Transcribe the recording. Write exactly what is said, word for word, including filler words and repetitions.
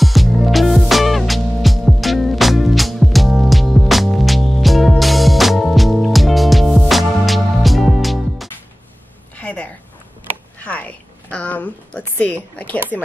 Hi there. Hi. Um, let's see. I can't see my